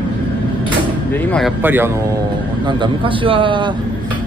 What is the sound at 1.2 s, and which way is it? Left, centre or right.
Speech, centre.